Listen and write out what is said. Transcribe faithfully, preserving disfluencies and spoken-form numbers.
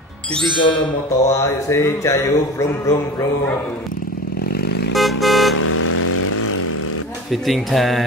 弟弟哥的摩托啊，有些加油，vroom vroom vroom。Fitting time.